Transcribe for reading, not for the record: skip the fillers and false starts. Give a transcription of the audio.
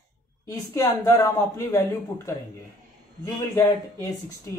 इसके अंदर हम अपनी वैल्यू पुट करेंगे। You will get A60।